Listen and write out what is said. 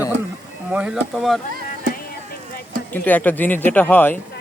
এখন মহিলা তোমার কিন্তু একটা জিনিস যেটা হয়।